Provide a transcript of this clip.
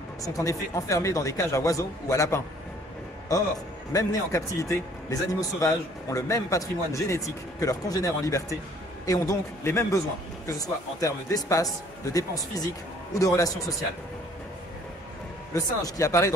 sont en effet enfermés dans des cages à oiseaux ou à lapins. Or, même nés en captivité, les animaux sauvages ont le même patrimoine génétique que leurs congénères en liberté et ont donc les mêmes besoins, que ce soit en termes d'espace, de dépenses physiques ou de relations sociales. Le singe qui apparaît dans